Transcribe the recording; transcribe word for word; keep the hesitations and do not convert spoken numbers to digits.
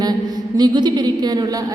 നികുതി പിരിക്കാനുള്ള.